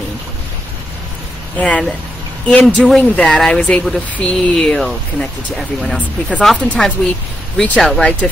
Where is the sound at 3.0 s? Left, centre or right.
Centre.